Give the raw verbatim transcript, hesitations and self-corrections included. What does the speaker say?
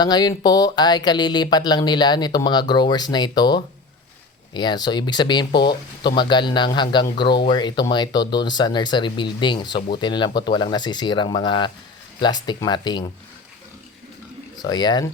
Ngayon po ay kalilipat lang nila nitong mga growers na ito. Ayan, so ibig sabihin po tumagal ng hanggang grower itong mga ito doon sa nursery building. So buti na lang po walang nasisirang mga plastic matting. So ayan.